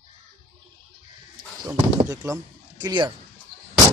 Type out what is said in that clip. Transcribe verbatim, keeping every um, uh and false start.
সম্পূর্ণ দেখলাম, ক্লিয়ার।